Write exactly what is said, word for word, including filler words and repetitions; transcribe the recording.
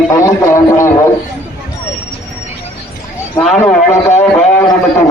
டெல்லிக்கு அனுப்பினீர்கள். நானும் உங்களுக்காக பாராளுமன்றத்தில்.